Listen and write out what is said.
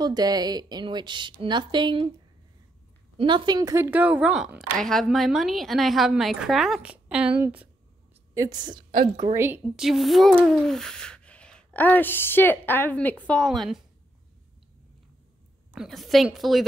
Day in which nothing could go wrong. I have my money and I have my crack, and it's a great... Oh shit, I have McFallen. Thankfully,